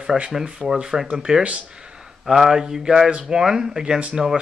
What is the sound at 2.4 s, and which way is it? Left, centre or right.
Mantra, centre.